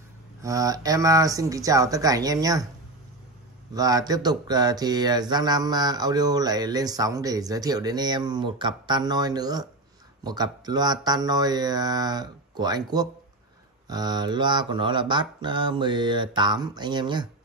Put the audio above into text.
Em xin kính chào tất cả anh em nhé. Và tiếp tục thì Giang Nam Audio lại lên sóng để giới thiệu đến em một cặp Tannoy nữa, một cặp loa Tannoy của Anh Quốc. Loa của nó là bass 18 anh em nhé.